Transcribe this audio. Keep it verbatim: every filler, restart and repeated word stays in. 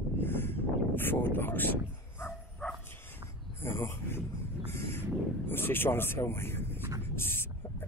Four dogs. Oh, what's he trying to tell me?